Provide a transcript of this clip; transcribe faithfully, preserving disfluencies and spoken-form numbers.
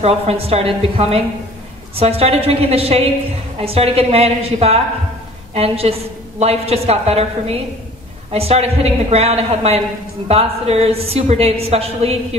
Girlfriend started becoming. So I started drinking the shake, I started getting my energy back, and just life just got better for me. I started hitting the ground. I had my ambassadors, Super Dave especially. He